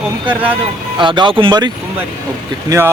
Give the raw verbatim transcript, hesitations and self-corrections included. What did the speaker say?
ओमकार जाधव. अ, गाव कुंभारी. कुंभारी. ओके. नि-